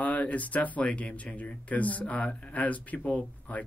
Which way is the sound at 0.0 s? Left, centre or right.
Left.